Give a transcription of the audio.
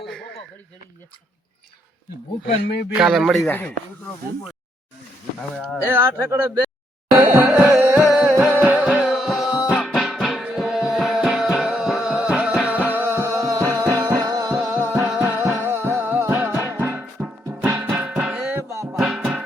કાલે મળી જાય. એ આ ઠકડે બે. એ બાપા.